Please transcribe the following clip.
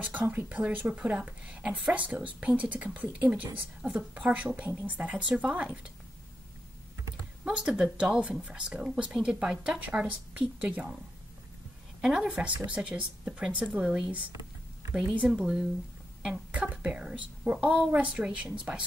Concrete pillars were put up, and frescoes painted to complete images of the partial paintings that had survived. Most of the dolphin fresco was painted by Dutch artist Piet de Jong, and other frescoes such as The Prince of the Lilies, Ladies in Blue, and Cup Bearers were all restorations by